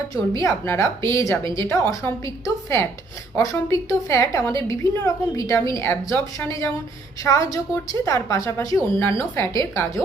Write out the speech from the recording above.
চর্বি আপনারা পেয়ে যাবেন, যেটা অসম্পৃক্ত ফ্যাট। অসম্পৃক্ত ফ্যাট আমাদের বিভিন্ন রকম ভিটামিন অ্যাবজর্পশানে যেমন সাহায্য করছে, তার পাশাপাশি অন্যান্য ফ্যাটের কাজও।